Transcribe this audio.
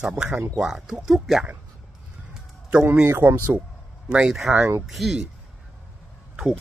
สำคัญกว่าทุกๆอย่าง จงมีความสุขในทางที่ ถูก